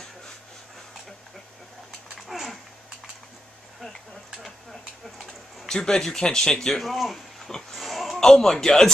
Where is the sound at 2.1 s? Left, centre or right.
Centre.